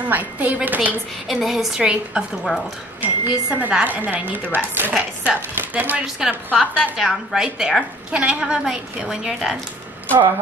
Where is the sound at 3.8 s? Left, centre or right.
Right.